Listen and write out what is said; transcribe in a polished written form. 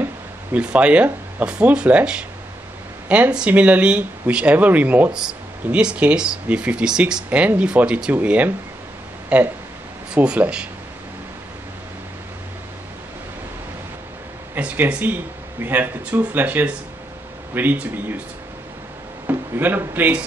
Will fire a full flash, and similarly whichever remotes, in this case the 56 and the 42 AM, at full flash. As you can see, we have the two flashes ready to be used. We're going to place